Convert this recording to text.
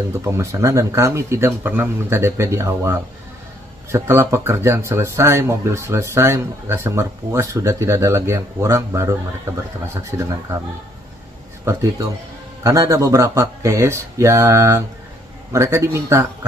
Untuk pemesanan, dan kami tidak pernah meminta DP di awal. Setelah pekerjaan selesai, mobil selesai, customer puas, sudah tidak ada lagi yang kurang, baru mereka bertransaksi dengan kami. Seperti itu. Karena ada beberapa case yang mereka diminta.